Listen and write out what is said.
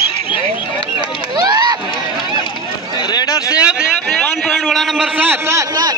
Raider safe 1 point vada number 7।